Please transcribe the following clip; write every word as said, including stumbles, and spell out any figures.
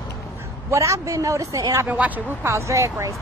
What I've been noticing, and I've been watching RuPaul's Drag Race.